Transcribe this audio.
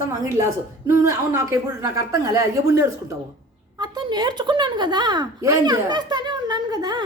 అంగడి లాసు. నువ్వు అవును, నాకు ఎప్పుడు నాకు అర్థం కాలే, ఎప్పుడు నేర్చుకుంటావు? అత్త నేర్చుకున్నాను కదా. ఏంది? అన్ని అమ్మేస్తానే ఉన్నాను కదా.